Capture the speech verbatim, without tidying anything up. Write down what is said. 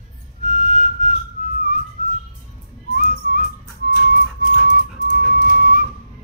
(no speech)